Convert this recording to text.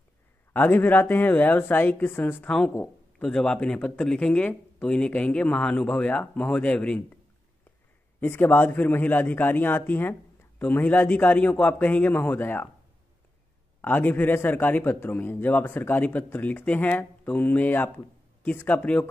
आगे फिर आते हैं व्यावसायिक संस्थाओं को, तो जब आप इन्हें पत्र लिखेंगे तो इन्हें कहेंगे महानुभाव या महोदय वृंद। इसके बाद फिर महिला अधिकारियां आती हैं, तो महिला अधिकारियों को आप कहेंगे महोदया। आगे फिर है सरकारी पत्रों में, जब आप सरकारी पत्र लिखते हैं तो उनमें आप किसका प्रयोग